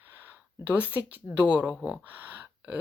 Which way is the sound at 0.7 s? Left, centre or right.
Right.